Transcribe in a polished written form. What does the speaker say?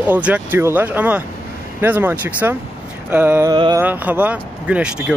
Olacak diyorlar ama ne zaman çıksam hava güneşli.